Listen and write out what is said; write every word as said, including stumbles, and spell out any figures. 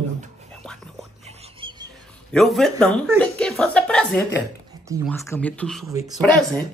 É quatro mil conto menos. Eu vendo não, tem quem faça é presente, é. Tem umas canetas do sorvete. Só presente.